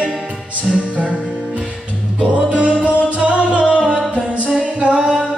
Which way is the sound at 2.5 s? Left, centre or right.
Right.